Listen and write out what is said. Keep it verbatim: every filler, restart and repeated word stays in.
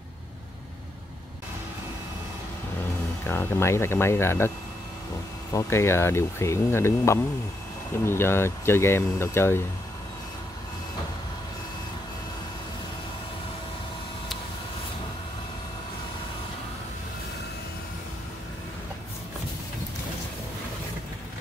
À, có cái máy là cái máy ra đất, có cái điều khiển đứng bấm giống như uh, chơi game đồ chơi.